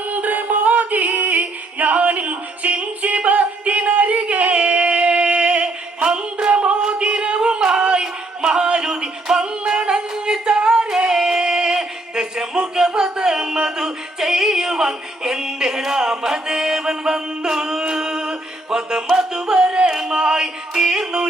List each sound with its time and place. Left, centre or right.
0.1 s music: right
3.7 s a sound: right
4.5 s music: right
7.8 s a sound: right
8.0 s music: right
9.6 s yodeling: right
10.5 s music: right
19.1 s a sound: centre
19.9 s music: right